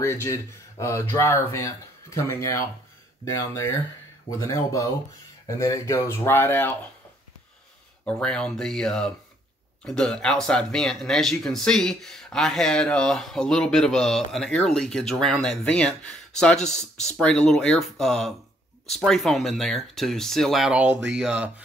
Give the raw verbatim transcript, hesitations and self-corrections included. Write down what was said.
Rigid uh, dryer vent coming out down there with an elbow, and then it goes right out around the uh, the outside vent. And as you can see, I had uh, a little bit of a, an air leakage around that vent, so I just sprayed a little air uh, spray foam in there to seal out all the uh,